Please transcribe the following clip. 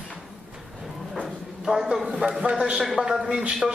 Warto jeszcze chyba nadmienić to,